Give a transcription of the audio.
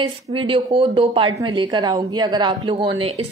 इस वीडियो को दो पार्ट में लेकर आऊंगी। अगर आप लोगों ने इस